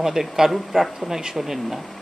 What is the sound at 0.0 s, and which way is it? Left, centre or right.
Speech, centre.